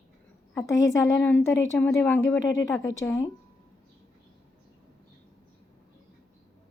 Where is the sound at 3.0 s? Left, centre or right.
Centre.